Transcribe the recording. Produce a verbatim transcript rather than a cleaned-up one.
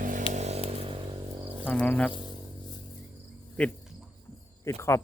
ฝั่งโน้นครับ ติด ติดขอบ